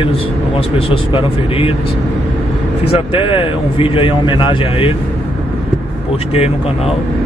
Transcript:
Algumas pessoas ficaram feridas. Fiz até um vídeo aí em homenagem a ele. Postei aí no canal.